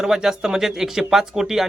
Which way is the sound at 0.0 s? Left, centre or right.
Centre.